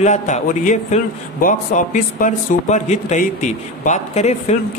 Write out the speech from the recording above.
मिला था और ये film box office पर सुपर हिट रही थी। बात करें फिल्म के।